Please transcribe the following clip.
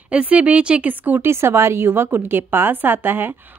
इसी बीच एक स्कूटी सवार युवक उनके पास आता है।